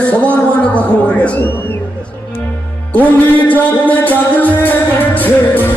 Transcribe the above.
সবার মনে কথা উড়ে গেছে, কলিজাতে দাগ লেগেছে।